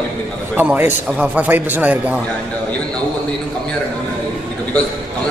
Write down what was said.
ஆமாம், எஸ், 5% ஆயிருக்கு. And even now வந்து இன்னும் கம்மியாக இருக்கு because.